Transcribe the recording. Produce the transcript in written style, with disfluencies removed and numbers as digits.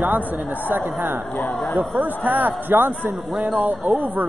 Johnson in the second half. Yeah, the first half, Johnson ran all over